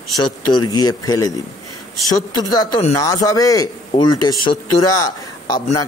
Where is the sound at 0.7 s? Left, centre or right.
Centre.